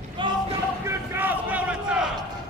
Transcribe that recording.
Galt, galt, good job, well.